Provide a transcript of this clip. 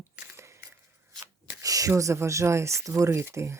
Що заважає створити?